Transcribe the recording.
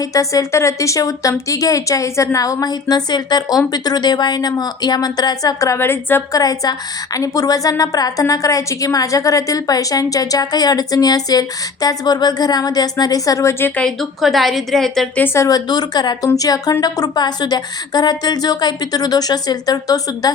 माहीत असेल तर अतिशय उत्तम, ती घ्यायची आहे. जर नावं माहीत नसेल तर ओम पितृदेवाय नमः या मंत्राचा 11 वेळेस जप करायचा आणि पूर्वजांना प्रार्थना करायची की माझ्या घरातील पैशांच्या ज्या काही अडचणी असेल, त्याचबरोबर घरामध्ये असणारे सर्व जे काही दुःख दारिद्र्य आहे तर ते सर्व दूर करा. तुमची अखंड कृपा असू द्या. घरातील जो काही पितृदोष असेल तर तो सुद्धा.